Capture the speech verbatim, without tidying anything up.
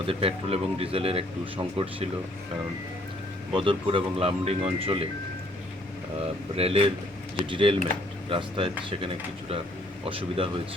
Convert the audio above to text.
আমাদের পেট্রোল এবং ডিজেলের একটু সংকট ছিল, কারণ বদরপুর এবং লামডিং অঞ্চলে রেলের যে ডিরেলমেন্ট রাস্তায়, সেখানে কিছুটা অসুবিধা হয়েছে।